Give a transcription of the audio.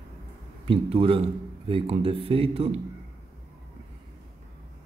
Pintura veio com defeito.